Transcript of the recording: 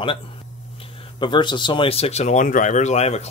On it. But versus so many 6-in-1 drivers, I have a